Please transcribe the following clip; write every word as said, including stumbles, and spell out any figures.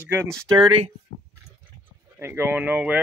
Good and sturdy. Ain't going nowhere.